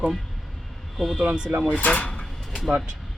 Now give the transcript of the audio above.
কবুতর আনছিলাম ওইটা, বাট।